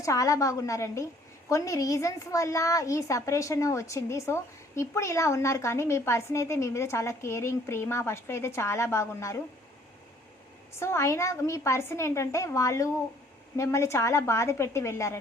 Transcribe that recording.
చాలా బాగున్నారండి. కొన్ని రీజన్స్ వల్ల ఈ సపరేషన్ వచ్చింది. సో ఇప్పుడు ఇలా ఉన్నారు, కానీ మీ పర్సన్ అయితే మీ మీద చాలా కేరింగ్, ప్రేమ, ఫస్ట్లో అయితే చాలా బాగున్నారు. సో అయినా మీ పర్సన్ ఏంటంటే వాళ్ళు మిమ్మల్ని చాలా బాధ పెట్టి వెళ్ళారండి.